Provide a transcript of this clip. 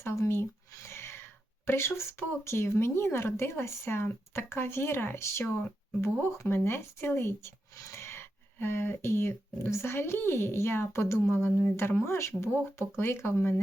Псалмі. Прийшов спокій, в мені народилася така віра, що Бог мене зцілить. І взагалі я подумала, ну не дарма ж Бог покликав мене.